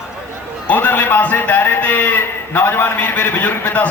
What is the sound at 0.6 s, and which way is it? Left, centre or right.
A man's voice, left.